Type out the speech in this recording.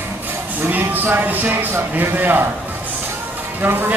When you decide to shake something, here they are. Don't forget.